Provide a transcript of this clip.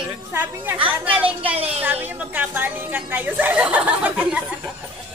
Sabi niya, Ang galing-galing. Sabi niya magkabalikan kayo sa.